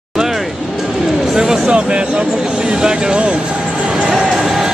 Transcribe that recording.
Larry, say what's up, man. So I can see you back at home.